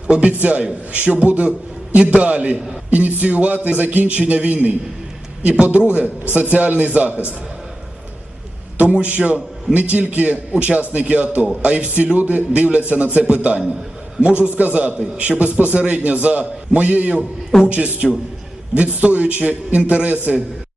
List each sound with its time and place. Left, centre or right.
0.1 s a man's voice: right
0.3 s a man's voice: right
8.8 s a man's voice: right
18.0 s a man's voice: centre
18.7 s a man's voice: right